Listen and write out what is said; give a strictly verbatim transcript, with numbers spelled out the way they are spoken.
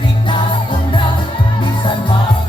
Undang bisan.